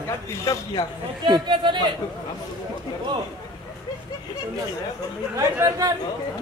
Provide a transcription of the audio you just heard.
क्या टिल्टअप किया।